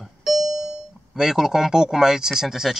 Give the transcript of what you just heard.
Veículo com um pouco mais de 67